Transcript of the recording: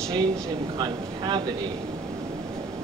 Change in concavity.